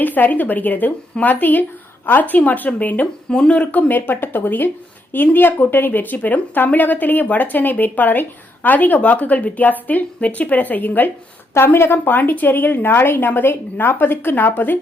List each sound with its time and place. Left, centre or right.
0.0 s speech: left
3.2 s a woman's voice: centre; by 11.1 s left
11.5 s a woman's voice: left